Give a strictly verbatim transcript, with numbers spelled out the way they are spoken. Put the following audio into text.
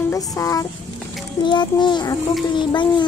Besar. Lihat nih, aku beli banyak.